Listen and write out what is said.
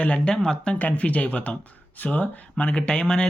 అంటే మొత్తం కన్ఫ్యూజ్ అయిపోతాం. సో మనకి టైం అనేది.